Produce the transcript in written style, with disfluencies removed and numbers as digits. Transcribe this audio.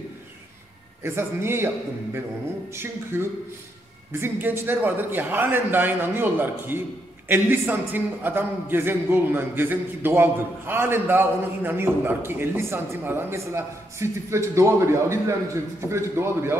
Esas niye yaptım ben onu? Çünkü bizim gençler vardır ki halen daha inanıyorlar ki 50 santim adam gezen golundan gezen ki doğaldır. Halen daha onu inanıyorlar ki 50 santim adam mesela City Fletcher doğaldır ya. Gidin için City Fletcher doğaldır ya.